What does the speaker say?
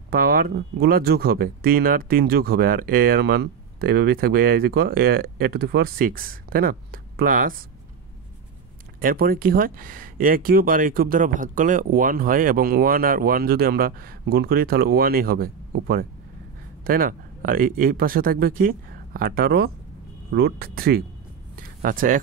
পাওয়ারগুলো যোগ হবে, 3 আর 3 যোগ হবে, আর এ এর মান তো এভাবেই থাকবে, a is equal a to the power 6, তাই না? প্লাস এরপরে কি হয়, এ কিউব আর এ কিউব দ্বারা ভাগ করলে 1 হয়, এবং 1 আর 1 যদি আমরা গুণ করি তাহলে 1ই হবে উপরে, তাই না? আর এই পাশে থাকবে কি 18 √3। আচ্ছা।